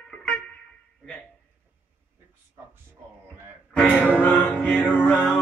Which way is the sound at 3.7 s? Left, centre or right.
Centre.